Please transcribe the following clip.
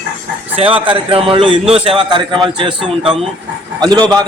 సేవా కార్యక్రమాల్లో ఎన్నో సేవా కార్యక్రమాలు చేస్తూ ఉంటాము. అందులో భాగంగా.